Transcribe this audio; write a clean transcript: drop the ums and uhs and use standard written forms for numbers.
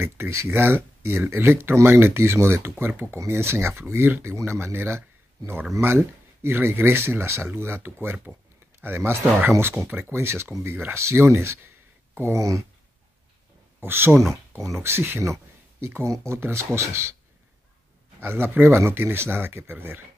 Electricidad y el electromagnetismo de tu cuerpo comiencen a fluir de una manera normal y regrese la salud a tu cuerpo. Además, trabajamos con frecuencias, con vibraciones, con ozono, con oxígeno y con otras cosas. Haz la prueba, no tienes nada que perder.